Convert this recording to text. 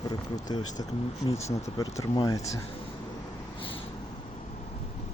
Прикрутив, ось так міцно тепер тримається.